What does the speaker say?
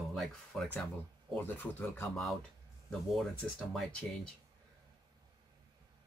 Like, for example, all the truth will come out, the warden system might change.